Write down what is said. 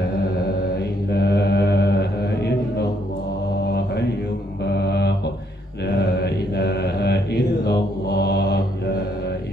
La ilaha illallah hayyun baq. La ilaha illallah, la.